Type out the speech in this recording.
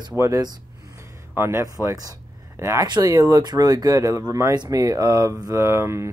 What is on Netflix. And actually, it looks really good. It reminds me of the